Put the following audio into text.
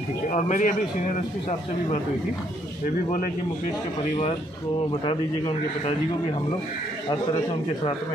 ठीक है। और मेरी अभी सीनियर एसपी साहब से भी बात हुई थी, वे भी बोले कि मुकेश के परिवार को बता दीजिएगा, उनके पिताजी को कि हम लोग हर तरह से उनके साथ में।